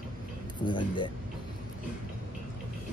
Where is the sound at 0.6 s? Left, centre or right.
Centre.